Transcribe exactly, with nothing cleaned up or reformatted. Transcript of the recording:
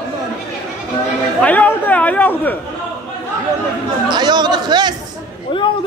Oyoqda, oyoqda. Oyoqni qis. Oyoqda.